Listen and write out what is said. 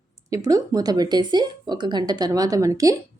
ఇప్పుడు మూత పెట్టేసి ఒక గంట తర్వాత మనకి.